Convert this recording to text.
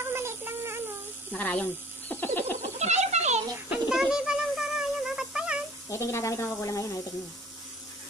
Ako maliit lang na ano. Nakarayom. Karayom pa rin! Ang dami palang karayom. Apat pa yan. Ito yung ginagamit ng mga kukulam ngayon, high-tech na.